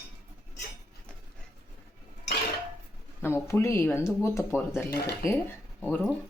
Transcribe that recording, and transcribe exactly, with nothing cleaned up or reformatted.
நம்ம புளி வந்து ஊற்ற போகிறதில்ல, இதுக்கு ஒரு.